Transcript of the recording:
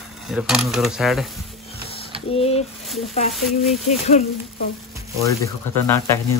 मेरे फोन को करो साइड। ये लिफाफे की भी क्या करूँ। और देखो खतरनाक टेक्निक।